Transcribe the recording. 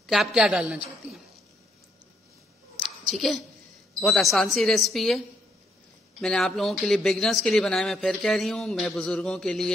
कि आप क्या डालना चाहती हैं। ठीक है, बहुत आसान सी रेसिपी है। मैंने आप लोगों के लिए, बिगनर्स के लिए बनाया, मैं फिर कह रही हूँ, मैं बुज़ुर्गों के लिए।